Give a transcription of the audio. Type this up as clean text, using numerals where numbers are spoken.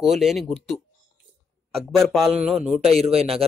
లేని గుర్తు. అక్బర్ పాలనలో 120 నగరాలు.